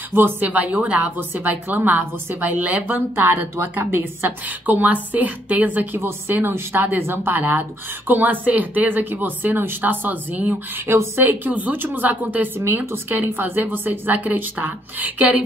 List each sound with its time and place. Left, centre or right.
0.1 s a woman's voice: right
5.9 s a woman's voice: right
7.3 s a woman's voice: right
10.9 s a woman's voice: right
11.5 s a woman's voice: right
12.5 s a woman's voice: right